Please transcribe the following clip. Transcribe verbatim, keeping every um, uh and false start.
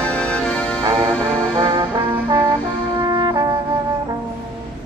(no speech)